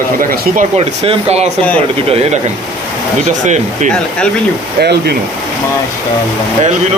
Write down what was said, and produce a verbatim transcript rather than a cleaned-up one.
দেখেন, super quality, same colour, same quality দুইটা। এই দেখেন, দুইটা same print. Albino. Albino. মাশাআল্লাহ। অ্যালবিনো।